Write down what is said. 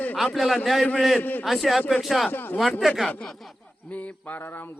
आपल्याला न्याय मिळेल अशी अपेक्षा वाटते का? मी पाराराम.